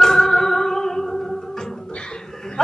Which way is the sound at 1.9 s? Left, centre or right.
Centre.